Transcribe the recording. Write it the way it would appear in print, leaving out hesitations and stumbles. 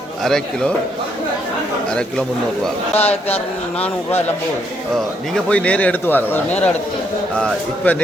அரை கிலோ 300 ரூபா. 1600 ரூபா எல்லாம் போகுது. ஓ, நீங்கள் போய் நேரே எடுத்து வரதா? நேரம் எடுத்து. இப்போ.